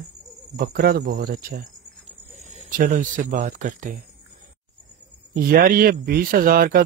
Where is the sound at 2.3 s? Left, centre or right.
Right.